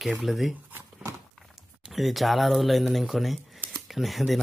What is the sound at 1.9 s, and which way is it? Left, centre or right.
Speech, centre.